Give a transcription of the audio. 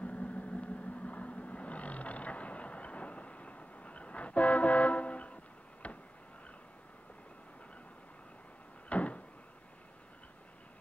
(no speech)